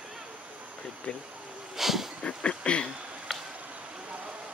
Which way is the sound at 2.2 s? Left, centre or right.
Left.